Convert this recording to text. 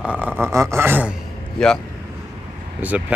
Yeah. There's a